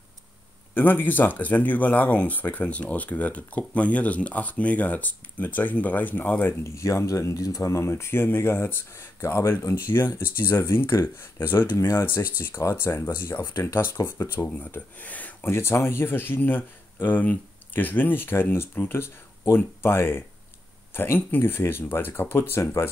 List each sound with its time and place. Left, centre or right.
0.7 s speech: left
6.7 s speech: left
9.9 s speech: left
10.9 s speech: left
11.3 s speech: left
14.6 s speech: left
15.5 s speech: left